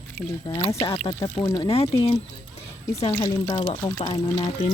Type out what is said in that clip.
Diba? Sa apat na puno natin, isang halimbawa kung paano natin.